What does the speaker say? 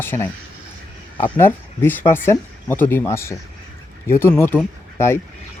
আসে নাই, আপনার 20% মতো ডিম আসে, যেহেতু নতুন তাই।